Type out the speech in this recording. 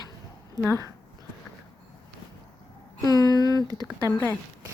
Nah. Te tu ktem re.